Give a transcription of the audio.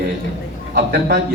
After 5